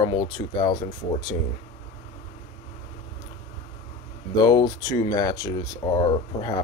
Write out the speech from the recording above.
Rumble 2014. Those two matches are perhaps